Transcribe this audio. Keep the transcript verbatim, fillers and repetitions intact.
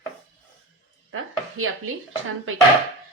आता ही आपली छानपैकी.